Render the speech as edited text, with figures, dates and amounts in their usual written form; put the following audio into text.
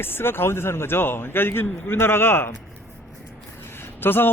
X가 가운데 서는 거죠. 그러니까 이게 우리나라가 저상업.